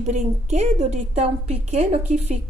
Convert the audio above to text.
Brinquedo de tão pequeno que ficou.